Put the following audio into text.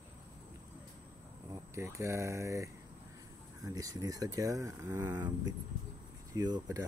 Okey guys, di sini saja video pada.